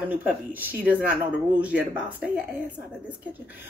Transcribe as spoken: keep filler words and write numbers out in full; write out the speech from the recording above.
A new puppy. She does not know the rules yet about stay your ass out of this kitchen.